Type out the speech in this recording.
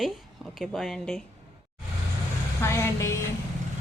Okay, bye అండి. Hi అండి.